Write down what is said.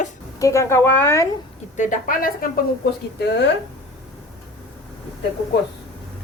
Okey kawan-kawan, kita dah panaskan pengukus kita. Kita kukus.